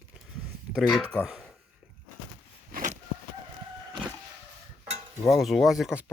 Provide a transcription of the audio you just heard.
Три витка. Вал з УАЗика.